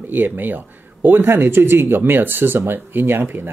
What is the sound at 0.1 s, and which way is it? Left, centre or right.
Speech, right.